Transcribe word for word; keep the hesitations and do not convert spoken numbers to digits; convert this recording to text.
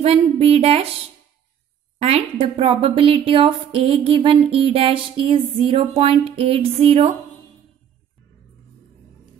Given B dash and the probability of A given E dash is zero point eight zero.